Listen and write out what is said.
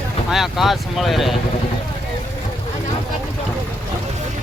અહીંયા કાચ મળે રે.